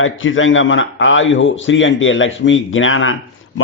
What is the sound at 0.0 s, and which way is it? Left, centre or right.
A man's voice, left.